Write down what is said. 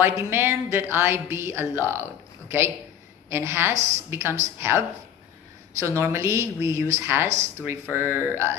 I demand that I be allowed, okay? And has becomes have. So normally we use has to refer.